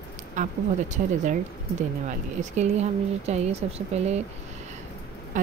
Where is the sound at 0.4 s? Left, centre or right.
Right.